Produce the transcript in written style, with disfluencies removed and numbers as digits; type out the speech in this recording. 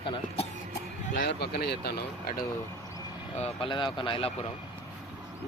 పక్కన ఫ్లైఓవర్ పక్కనే చేస్తాను. అటు పల్లెదాకా ఐలాపురం.